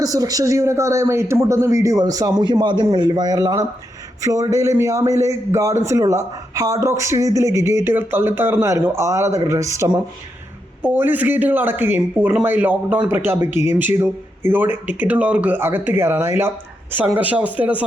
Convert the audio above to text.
സുരക്ഷാ ജീവനക്കാരുമായി ഏറ്റുമുട്ടുന്ന വീഡിയോകൾ സാമൂഹ്യ മാധ്യമങ്ങളിൽ വൈറലാണ്. ഫ്ലോറിഡയിലെ മിയാമിയിലെ ഗാർഡൻസിലുള്ള ഹാർഡ് റോക്ക് സ്റ്റേഡിയത്തിലേക്ക് ഗേറ്റുകൾ തള്ളിത്തകർന്നായിരുന്നു ആരാധകരുടെ ശ്രമം. പോലീസ് ഗേറ്റുകൾ അടക്കുകയും പൂർണ്ണമായി ലോക്ക്ഡൌൺ പ്രഖ്യാപിക്കുകയും ചെയ്തു. ഇതോടെ ടിക്കറ്റുള്ളവർക്ക് അകത്ത് കയറാനായില്ല. സംഘർഷാവസ്ഥയുടെ.